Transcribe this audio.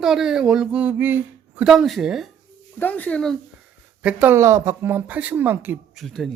달에 월급이 그 당시에는 100달러 바꾸면 한 80만 깁 줄 테니까.